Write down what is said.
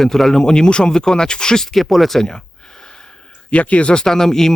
Agenturalną. Oni muszą wykonać wszystkie polecenia, jakie zostaną im.